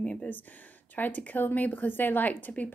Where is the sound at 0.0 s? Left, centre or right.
Centre.